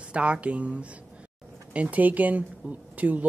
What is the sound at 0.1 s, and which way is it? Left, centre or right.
Speech, centre.